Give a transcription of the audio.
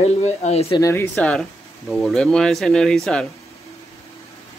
Vuelve a desenergizar, lo volvemos a desenergizar.